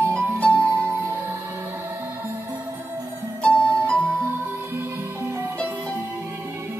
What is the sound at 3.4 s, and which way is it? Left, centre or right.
Music, centre.